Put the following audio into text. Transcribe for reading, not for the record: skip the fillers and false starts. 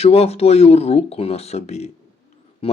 Відчував твою руку на собі.